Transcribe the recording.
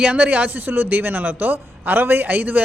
మీ అందరి ఆశీస్సులు దీవెనలతో 65,000.